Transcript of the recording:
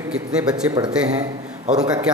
कितने बच्चे पढ़ते हैं और उनका क्या।